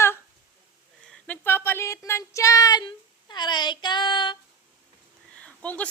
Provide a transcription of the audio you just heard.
Nagpapaliit ng tiyan. Aray ka. Kung gusto